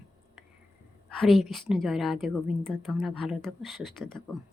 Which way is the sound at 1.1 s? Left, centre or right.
Centre.